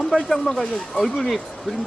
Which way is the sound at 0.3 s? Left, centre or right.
Centre.